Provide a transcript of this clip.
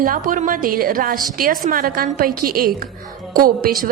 कोल्हापूरमधील राष्ट्रीय स्मारकांपैकी एक कोपेश्वर.